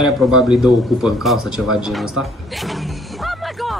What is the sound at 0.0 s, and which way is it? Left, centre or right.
A man's voice, centre.